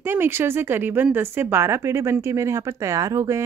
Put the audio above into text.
इतने मिक्सचर से करीबन 10 से 12 पेड़े बनके मेरे यहाँ पर तैयार हो गए हैं।